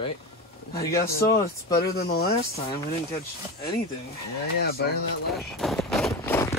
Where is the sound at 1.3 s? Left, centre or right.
Left.